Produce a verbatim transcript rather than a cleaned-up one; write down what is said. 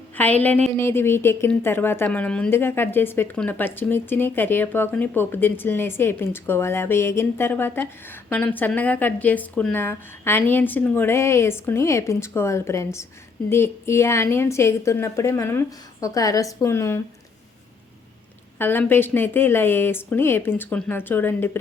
Oil అనేది వీటెక్కిన తర్వాత మనం ముందుగా కట్ చేసి పెట్టుకున్న పచ్చిమిర్చిని, కరివేపాకుని, పోపు దినుసులను వేసి వేపించుకోవాలి. అవి వేగిన తర్వాత మనం సన్నగా కట్ చేసుకున్న ఆనియన్స్ని కూడా వేసుకుని వేపించుకోవాలి ఫ్రెండ్స్. The ఈ ఆనియన్స్ వేగుతున్నప్పుడే మనం ఒక అర స్పూను అల్లం పేస్ట్ని అయితే ఇలా వేసుకుని వేపించుకుంటున్నాం చూడండి.